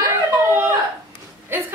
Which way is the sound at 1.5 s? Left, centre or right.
Right.